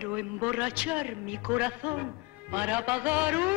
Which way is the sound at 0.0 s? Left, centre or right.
Right.